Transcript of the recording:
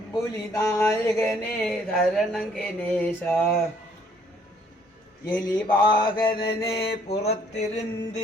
புலிநாயகனே சரணம் கணேசா. எலிவாகனனே புறத்திருந்து.